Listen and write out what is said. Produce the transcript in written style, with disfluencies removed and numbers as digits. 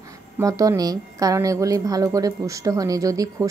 মতো নেই, কারণ এগুলি ভালো করে পুষ্ট হয়নি। যদি।